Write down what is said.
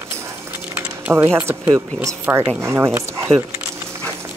Although he has to poop. He was farting. I know he has to poop.